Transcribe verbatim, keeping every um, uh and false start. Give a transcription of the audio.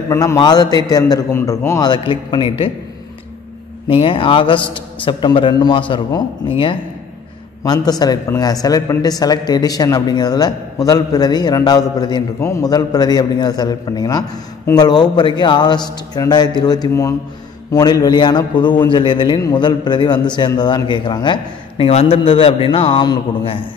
பண்ணால் மாதத்தை தேர்ந்தெடுக்கும்னு இருக்கும். அதை கிளிக் பண்ணிவிட்டு நீங்கள் ஆகஸ்ட் செப்டம்பர் ரெண்டு மாதம் இருக்கும். நீங்கள் மந்த்தை செலக்ட் பண்ணுங்கள். செலக்ட் பண்ணிவிட்டு செலக்ட் எடிஷன் அப்படிங்கிறதுல முதல் பிரதி இரண்டாவது பிரதின்னு இருக்கும். முதல் பிரதி அப்படிங்கிறத செலக்ட் பண்ணிங்கன்னா உங்கள் வகுப்பறைக்கு ஆகஸ்ட் ரெண்டாயிரத்தி இருபத்தி மூணு மூணில் வெளியான புது ஊஞ்சல் இதழின் முதல் பிரதி வந்து சேர்ந்ததான்னு கேட்குறாங்க. நீங்கள் வந்திருந்தது அப்படின்னா ஆம்னு கொடுங்க.